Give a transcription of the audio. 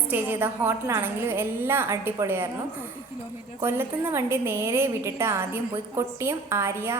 Stay ചെയ്ത ഹോട്ടലാണെങ്കിലും എല്ലാം അടിപൊളിയായിരുന്നു. കൊല്ലത്തുനിന്ന് വണ്ടി നേരെ വിട്ടിട്ട് ആദ്യം പോയി കൊട്ടിയം ആര്യ.